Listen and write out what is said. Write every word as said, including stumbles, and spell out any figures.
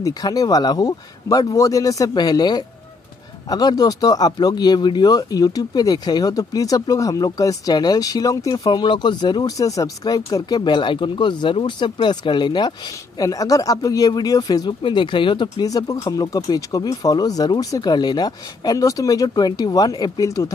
दिखाने वाला हूँ। बट वो देने से पहले अगर दोस्तों आप लोग ये वीडियो यूट्यूब पे देख रहे हो तो प्लीज़ आप लोग हम लोग का इस चैनल शिलोंग तीर फार्मूला को ज़रूर से सब्सक्राइब करके बेल आइकन को ज़रूर से प्रेस कर लेना। एंड अगर आप लोग ये वीडियो फेसबुक में देख रहे हो तो प्लीज़ आप लोग हम लोग का पेज को भी फॉलो ज़रूर से कर लेना। एंड दोस्तों मैं जो इक्कीस अप्रैल।